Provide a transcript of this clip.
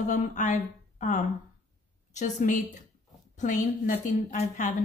Of them I've just made plain, nothing I haven't.